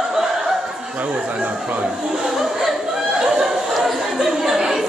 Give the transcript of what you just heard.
Why was I not crying?